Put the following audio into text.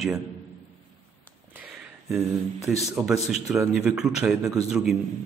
To jest obecność, która nie wyklucza jednego z drugim.